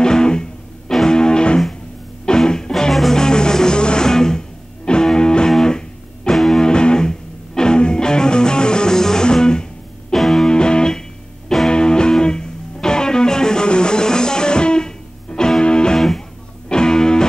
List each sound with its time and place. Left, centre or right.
0.0 s music: left
2.9 s music: centre
3.2 s music: left
6.3 s music: centre
6.6 s music: left
10.1 s music: centre
10.5 s music: left